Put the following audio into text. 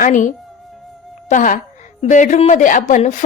आणि पहा, बेडरूममध्ये आपण.